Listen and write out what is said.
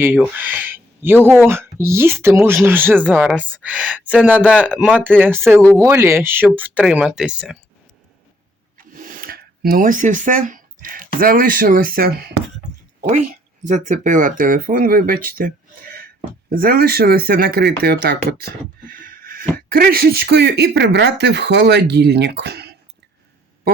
Його їсти можна вже зараз. Це треба мати силу волі, щоб втриматися. Ну, ось і все. Залишилося. Ой, зацепила телефон, вибачте. Залишилося накрити отак от кришечкою і прибрати в холодильник.